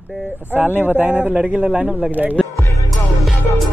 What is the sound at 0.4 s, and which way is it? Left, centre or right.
Speech, right.